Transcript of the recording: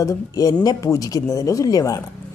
എന്നെ പൂജിക്കുന്നതിന് തുല്യമാണ്.